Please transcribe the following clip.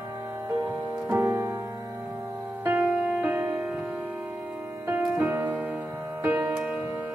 (no speech)